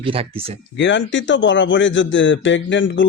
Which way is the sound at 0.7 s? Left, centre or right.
Left.